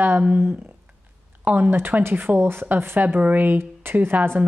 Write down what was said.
On the 24th of February 2000.